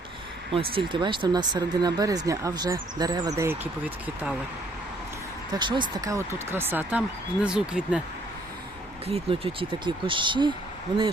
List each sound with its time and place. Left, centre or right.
0.5 s speech: right; by 4.4 s centre
5.5 s speech: centre
9.0 s speech: right